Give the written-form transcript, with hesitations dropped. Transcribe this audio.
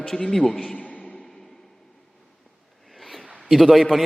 Czyli miłość. I dodaje Pan.